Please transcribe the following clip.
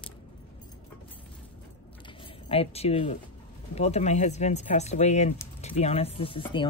I have two, both of my husbands passed away, and to be honest, this is the